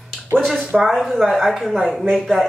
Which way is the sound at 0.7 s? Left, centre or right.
Centre.